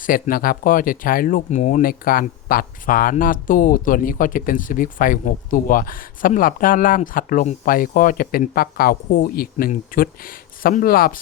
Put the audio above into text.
เสร็จนะครับ ก็จะใช้ลูกหมูในการตัดฝาหน้าตู้ ตัวนี้ก็จะเป็นสวิตช์ไฟ 6 ตัวสำหรับด้านล่างถัดลงไปก็จะเป็นปลั๊กกาวคู่อีก 1 ชุดสำหรับ